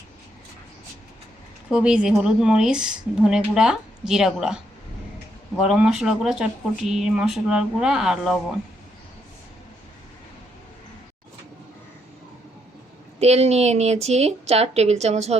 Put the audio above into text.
খুব ইজি। হলুদ মরিচ, ধনে গুঁড়া, জিরা গুঁড়া, গরম মশলা গুঁড়া, চটপটির মশলার গুঁড়া আর লবণ। তেল নিয়ে নিয়েছি 4 টেবিল চামচ।